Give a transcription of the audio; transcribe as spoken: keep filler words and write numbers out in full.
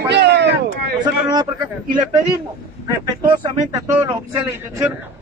Nosotros no vamos por acá. Y le pedimos respetuosamente a todos los oficiales de inspección.